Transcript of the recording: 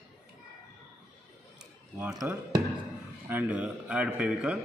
Water and add Fevicol.